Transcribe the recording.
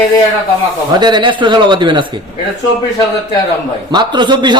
এটা ধামাকা। হ্যাঁ, দেন, স্পেশাল অফার দিবেন আজকে। এটা 24,000 টাকা দাম ভাই। মাত্র 24।